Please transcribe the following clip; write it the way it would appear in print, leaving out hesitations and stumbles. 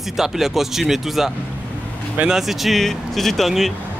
Taper les costumes et tout ça. Maintenant, si tu t'ennuies,